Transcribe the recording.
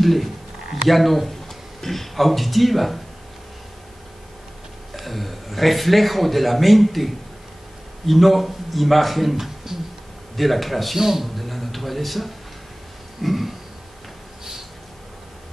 Ya no auditiva, reflejo de la mente y no imagen de la creación o de la naturaleza.